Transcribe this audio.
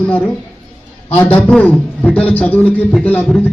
ఆ డబ్బు బిడ్డల చదువులకి, బిడ్డల అభివృద్ధి.